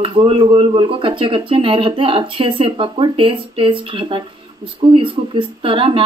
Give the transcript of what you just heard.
गोल गोल बोल को कच्चे कच्चे नहीं रहते, अच्छे से पक्को टेस्ट टेस्ट रहता है उसको। इसको किस तरह।